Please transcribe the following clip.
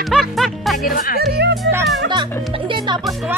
Seryoso? Hindi, tapos.